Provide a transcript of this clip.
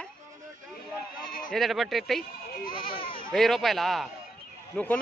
ఏదంటే బట్టి 1000 రూపాయలా? నువ్వు కొన్న.